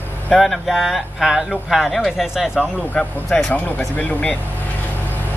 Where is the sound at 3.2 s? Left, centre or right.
Centre.